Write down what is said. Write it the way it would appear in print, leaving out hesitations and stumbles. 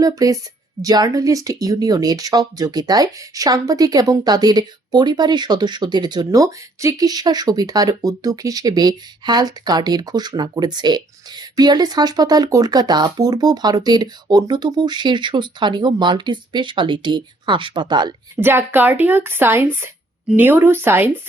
Press journalist ইউনিয়নের সহযোগিতায় সাংবাদিক এবং তাদের পরিবারের সদস্যদের জন্য চিকিৎসা সুবিধার উদ্যোগ হিসেবে হেলথ কার্ডের ঘোষণা করেছে। পিয়ারলেস হাসপাতাল কলকাতা পূর্ব ভারতের অন্যতম শীর্ষস্থানীয় মাল্টি স্পেশালিটি হাসপাতাল, যা cardiac science, neuro science.